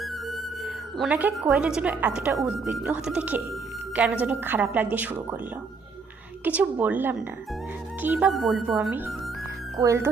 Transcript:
ওনাকে কোয়েলের জন্য এতটা উদ্বিগ্ন হতে দেখে কেন যেন খারাপ লাগতে শুরু করলো। কিছু বললাম না, কী বা বলবো আমি? কোয়েল তো।